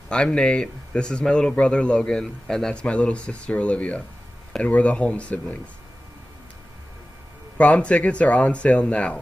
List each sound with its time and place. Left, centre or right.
0.1 s a man's voice: centre
7.5 s a man's voice: centre